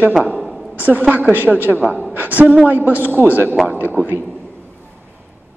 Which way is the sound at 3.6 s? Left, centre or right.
Right.